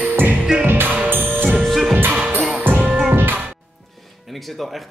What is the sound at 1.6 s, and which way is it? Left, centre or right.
Music, centre.